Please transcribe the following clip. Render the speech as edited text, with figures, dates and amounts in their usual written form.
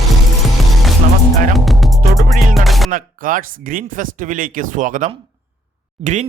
നമസ്കാരം. തൊടുപുഴയിൽ നടക്കുന്ന കാർഡ്സ് ഗ്രീൻ ഫെസ്റ്റിവലിലേക്ക് സ്വാഗതം. ഗ്രീൻ.